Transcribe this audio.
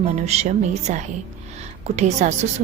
मनुष्य मीच आहे. कुठे सासू.